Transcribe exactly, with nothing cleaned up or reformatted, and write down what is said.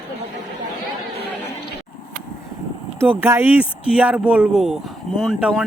তো গাইস, কি আর বলবো, মনটা।